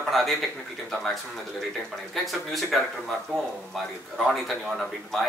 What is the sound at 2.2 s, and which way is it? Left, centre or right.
Speech, centre.